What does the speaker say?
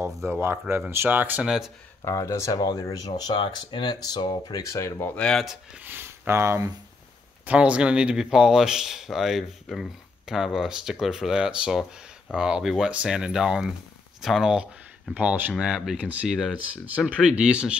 Of the Walker Evans shocks in it. It does have all the original shocks in it, so pretty excited about that. Tunnel's going to need to be polished. I am kind of a stickler for that, so I'll be wet sanding down the tunnel and polishing that, but you can see that it's in pretty decent shape.